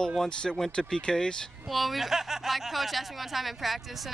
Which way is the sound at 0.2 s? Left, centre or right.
Centre.